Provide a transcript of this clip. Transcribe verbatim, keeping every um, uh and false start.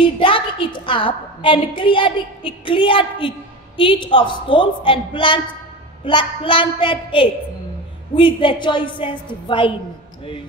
He dug it up and cleared it, cleared it, it of stones and plant, pla- planted it with the choicest vine.